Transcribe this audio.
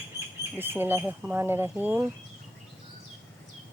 বিসমিল্লাহির রহমানির রহিম।